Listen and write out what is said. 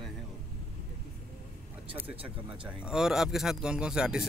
रहे हैं और अच्छा से अच्छा करना चाहेंगे। और आपके साथ कौन कौन से आर्टिस्ट?